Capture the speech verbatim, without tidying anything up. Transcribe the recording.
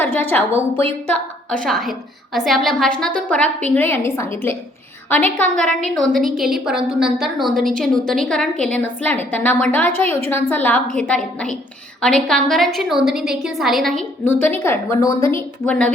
दर्जाच्या व उपयुक्त अशा आहेत, असे आपल्या भाषणातून पराग पिंगळे यांनी सांगितले. अनेक कामगारांनी नोंदणी केली, परंतु नंतर नोंदणीचे नूतनीकरण केले नसल्याने त्यांना मंडळाच्या योजनांचा लाभ घेता येत नाही. अनेक कामगारांची नोंदणी देखील झाली नाही. नूतनीकरण व नोंदणी व नवीन.